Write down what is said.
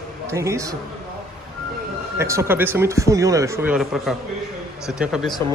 Tem isso? É que sua cabeça é muito funil, né? Deixa eu ver, olha pra cá. Você tem a cabeça muito.